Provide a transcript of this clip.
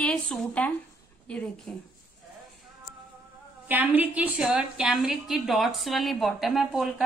ये सूट है, ये देखिए, कैमरिक की शर्ट, कैमरिक की डॉट्स वाली बॉटम है, पोल्का।